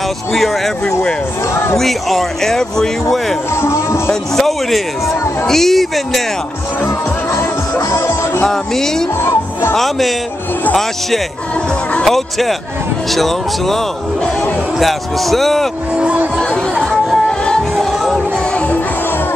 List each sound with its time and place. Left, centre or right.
0.3 s speech: centre
8.5 s speech: centre
9.2 s speech: left
9.8 s speech: centre
12.0 s speech: centre
14.8 s speech: centre
16.9 s music: centre